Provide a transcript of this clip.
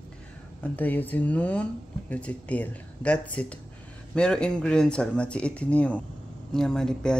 अन्त यो चाहिँ नुन, यो चाहिँ तेल, that's it. मेरो इन्ग्रिडियन्ट्सहरूमा चाहिँ यति नै हो। यहाँ मैले प्याज।